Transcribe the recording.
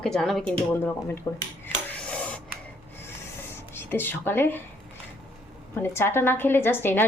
জানাবে কিন্তু বন্ধুরা কমেন্ট করে। শীতের সকালে মানে চাটা না খেলে জাস্ট এনার্জি।